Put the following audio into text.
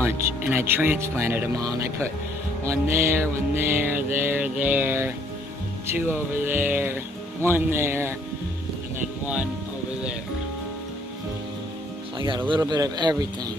Bunch, and I transplanted them all, and I put one there, one there, there, there, two over there, one there, and then one over there. So I got a little bit of everything.